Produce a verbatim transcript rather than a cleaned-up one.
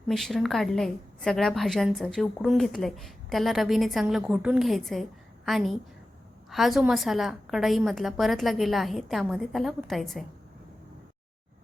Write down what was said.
मिश्रण काढलं आहे सगळ्या भाज्यांचं जे उकडून घेतलं आहे, त्याला रवीने चांगलं घोटून घ्यायचं आहे आणि हा जो मसाला कढईमधला परतला गेला आहे त्यामध्ये त्याला ओतायचं आहे.